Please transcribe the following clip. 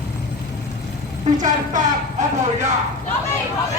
বিচার পাক অভয়া।